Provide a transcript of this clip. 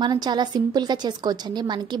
మనం చాలా సింపుల్గా చేసుకోవచ్చండి. మనకి.